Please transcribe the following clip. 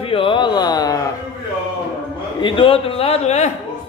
Viola. E do outro lado é?